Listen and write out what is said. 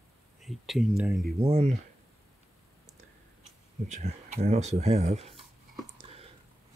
1891, which I also have.